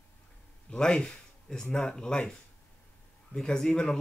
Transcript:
Life is not life. Because even a